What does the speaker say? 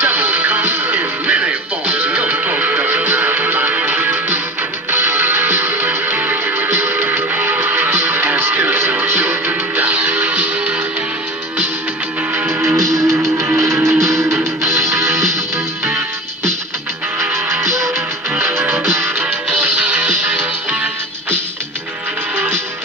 Devil comes in many forms, and your cloak doesn't hide the lie. As innocent children die.